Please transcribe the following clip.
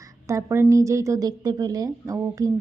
তারপরে নিজেই তো দেখতে পেলে ও কিন্তু।